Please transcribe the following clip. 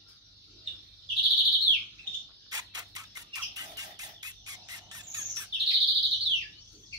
(no speech)